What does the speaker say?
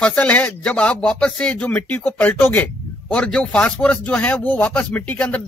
फसल है, जब आप वापस से जो मिट्टी को पलटोगे और जो फास्फोरस जो है वो वापस मिट्टी के अंदर।